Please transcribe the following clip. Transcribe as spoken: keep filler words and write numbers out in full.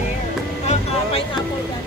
Ah, ah, pineapple.